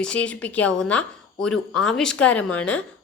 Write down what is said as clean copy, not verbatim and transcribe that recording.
വിശേഷിപ്പിക്കാവുന്ന ഒരു ആവിഷ്കാരമാണ്.